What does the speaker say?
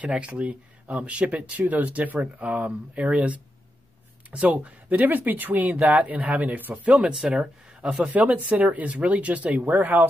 Can actually ship it to those different areas. So the difference between that and having a fulfillment center is really just a warehouse.